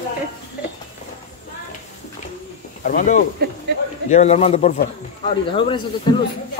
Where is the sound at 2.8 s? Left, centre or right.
Left.